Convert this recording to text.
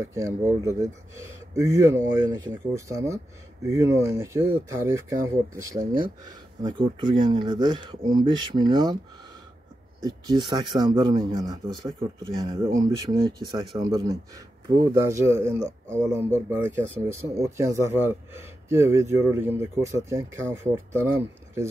Ham bo'ldi dedi. Iyun oyinikini ko'rsataman. Iyun oyiniki tarif komfort ishlangan. Mana ko'rib turganinglardek 15 million 281 ming, mana do'stlar, ko'rib turganingizdek 15 million 281 ming. Bu даже endi avvalambor barakasini bersin. O'tgan safargi videoroligimda ko'rsatgan komfortdan ham.